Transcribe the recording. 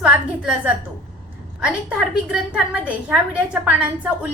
स्वाद घेतला जातो. अनेक धार्मिक ग्रंथांमध्ये ह्या विड्याच्या पानांचा उल्लेख.